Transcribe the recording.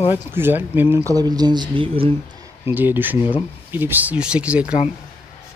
Olarak güzel, memnun kalabileceğiniz bir ürün diye düşünüyorum. Philips 108 ekran.